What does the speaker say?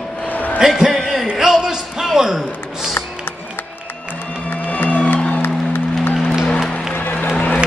AKA Elvis Powers.